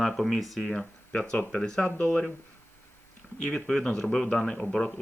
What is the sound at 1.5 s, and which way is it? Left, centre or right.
Speech, centre.